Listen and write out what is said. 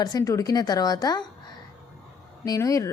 ఉడికిన తర్వాత నేను.